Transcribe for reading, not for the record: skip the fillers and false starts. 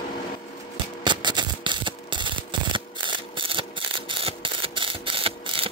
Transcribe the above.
(no speech)